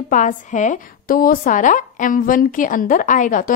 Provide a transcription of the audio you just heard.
पास है तो वो सारा M1 के अंदर आएगा। तो।